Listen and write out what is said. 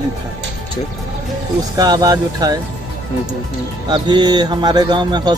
था, तो उसका आवाज़ उठाए। अभी हमारे गांव में।